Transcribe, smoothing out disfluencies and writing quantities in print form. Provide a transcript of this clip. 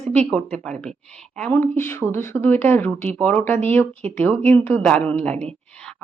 করতে পারবে। এমনকি শুধু শুধু এটা রুটি পরোটা দিয়েও খেতেও কিন্তু দারুণ লাগে।